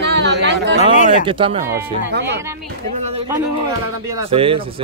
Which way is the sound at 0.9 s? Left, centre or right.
Left.